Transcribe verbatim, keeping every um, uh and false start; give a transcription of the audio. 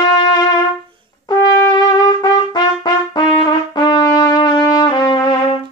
(no speech)